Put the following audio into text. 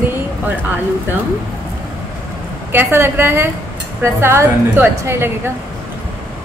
और आलू दम। कैसा लग रहा है प्रसाद? तो अच्छा ही लगेगा।